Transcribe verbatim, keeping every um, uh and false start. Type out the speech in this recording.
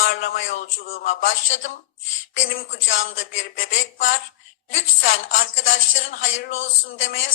Ağırlama yolculuğuma başladım. Benim kucağımda bir bebek var. Lütfen arkadaşların hayırlı olsun demeye.